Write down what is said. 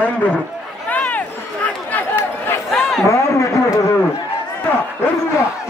மாடு வெட்டி விட்டது.